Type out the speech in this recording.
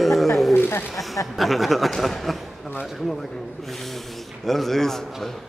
Arruma lá com Vamos a isso.